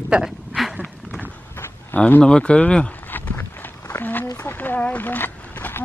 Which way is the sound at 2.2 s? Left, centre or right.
Centre.